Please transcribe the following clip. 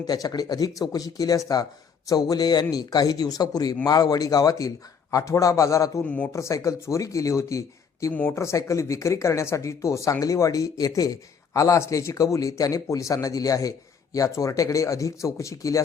त्याच्याकडे अधिक चौकशी केली असता चौगुले यांनी काही दिवसापूर्वी माळवाडी गावातील आठवडा बाजारातून मोटरसायकल चोरी केली होती. ती मोटरसायकल विक्री करण्यासाठी तो सांगलीवाडी येथे आला असल्याची कबुली त्याने पोलिसांना दिली आहे. या चोरट्याकडे अधिक चौकशी केली.